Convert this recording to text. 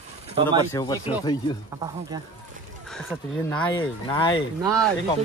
તો પરસેવો પરસેવો થઈ ગયો. આપા હું ક્યાં? ના એ ના એ. ના.